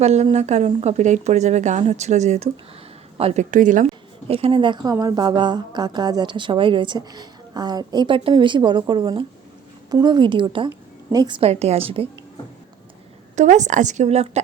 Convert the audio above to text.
পারলাম না, কারণ কপিরাইট পড়ে যাবে, গান হচ্ছিলো যেহেতু, অল্প একটুই দিলাম। এখানে দেখো আমার বাবা, কাকা, জ্যাঠা সবাই রয়েছে। আর এই পার্টটা আমি বেশি বড় করব না, পুরো ভিডিওটা নেক্সট পার্টে আসবে। তো ব্যাস আজকে ব্লগটা।